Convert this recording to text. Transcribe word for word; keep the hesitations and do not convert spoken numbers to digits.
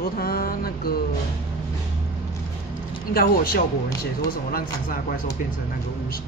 说他那个应该会有效果文写说什么让场上的怪兽变成那个无形。